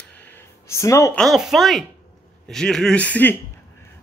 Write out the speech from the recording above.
Sinon, enfin, j'ai réussi.